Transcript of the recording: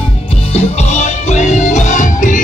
Hoy vuelvo a ti.